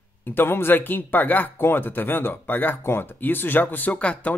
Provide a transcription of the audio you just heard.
Então vamos aqui em pagar conta, tá vendo? Ó, pagar conta. Isso já com o seu cartão